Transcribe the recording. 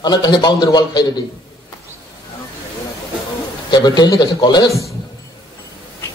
Ano kaisa boundary wall khai ridi. Capital ni kaisa college.